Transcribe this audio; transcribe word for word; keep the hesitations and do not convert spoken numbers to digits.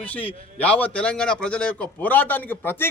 కృషి యావత్ తెలంగాణ ప్రజల యొక్క పోరాటానికి ప్రతీక.